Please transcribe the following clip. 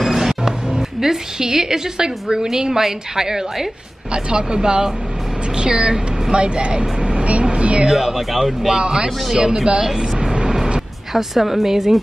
This heat is just ruining my entire life. I Taco Bell to cure my day. Thank you. Yeah, I would make people so confused. Wow, I really am the best. Have some amazing